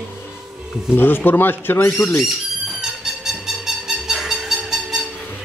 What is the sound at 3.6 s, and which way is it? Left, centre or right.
Music, centre.